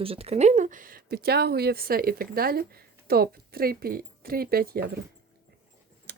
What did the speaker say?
Дуже тканина, підтягує все і так далі. Топ 3,5 євро.